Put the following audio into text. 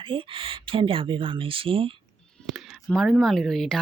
ဖြန့်ပြပေးပါမယ်ရှင်။မမတို့ညီမလေးတို့ရေဒါ။